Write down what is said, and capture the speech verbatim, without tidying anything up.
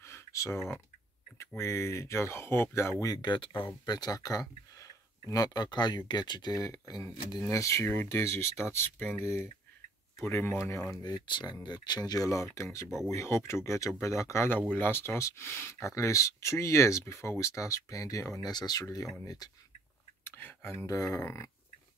So we just hope that we get a better car, not a car you get today and in the next few days you start spending, putting money on it and uh, changing a lot of things. But we hope to get a better car that will last us at least two years before we start spending unnecessarily on it. And um,